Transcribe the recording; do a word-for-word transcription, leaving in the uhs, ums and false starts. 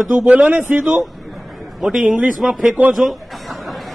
બધું બોલો ને સીધું, મોટી ઇંગ્લિશમાં ફેંકો છો.